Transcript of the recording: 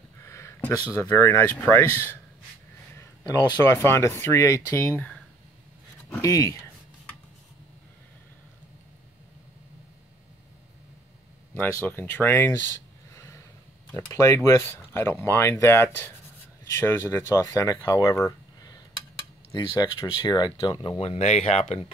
This is a very nice price. And also I found a 318E. Nice looking trains. They're played with. I don't mind that. It shows that it's authentic. However, these extras here, I don't know when they happened.